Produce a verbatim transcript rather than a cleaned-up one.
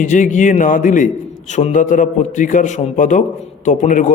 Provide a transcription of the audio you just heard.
নিজে গিয়ে না দিলে সন্ধ্যাতারা পত্রিকার সম্পাদক তপনের।